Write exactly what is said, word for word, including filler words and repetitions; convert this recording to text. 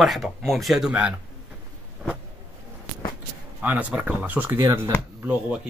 مرحبا. المهم شاهدوا معنا. أنا تبارك الله شوف كي داير هاد ال bleu roi.